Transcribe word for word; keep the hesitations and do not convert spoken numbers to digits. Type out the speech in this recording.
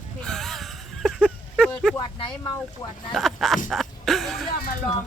เปิดขวดไหนเมาขวดนั้น ไม่เชื่อมาลอง